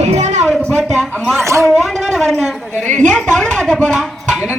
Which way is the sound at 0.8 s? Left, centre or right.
Centre.